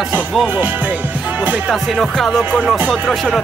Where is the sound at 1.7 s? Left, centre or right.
Centre.